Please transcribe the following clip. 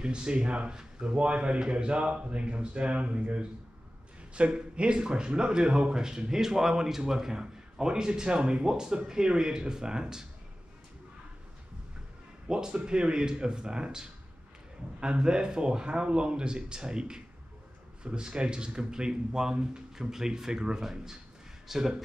You can see how the y value goes up and then comes down and then goes. So here's the question. We're not going to do the whole question. Here's what I want you to work out. I want you to tell me what's the period of that. What's the period of that? And therefore, how long does it take for the skater to complete one complete figure of eight? So the